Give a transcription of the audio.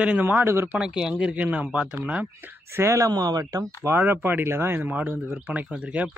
சரி, இந்த மாடு விற்பனைக்கு எங்கே இருக்குன்னு நாம் பார்த்தோம்னா சேலம் மாவட்டம் வாழப்பாடியில் தான் இந்த மாடு வந்து விற்பனைக்கு வந்திருக்கு.